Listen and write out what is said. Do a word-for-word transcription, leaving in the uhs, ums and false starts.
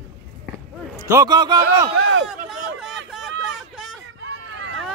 Go, go, go, go! Go, go, go, go, go.